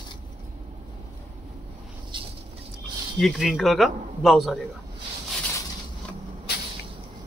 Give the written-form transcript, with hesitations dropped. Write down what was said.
ये green colour का blouse आ जाएगा।